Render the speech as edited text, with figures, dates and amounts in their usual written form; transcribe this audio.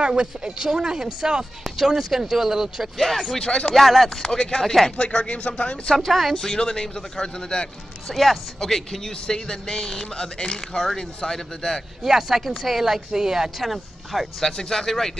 With Jonah himself. Jonah's going to do a little trick for us. Yeah, can we try something? Yeah, let's. Okay, Kathy, do you play card games sometimes? Sometimes. So you know the names of the cards in the deck? So, yes. Okay, can you say the name of any card inside of the deck? Yes, I can say like the Ten of Hearts. That's exactly right.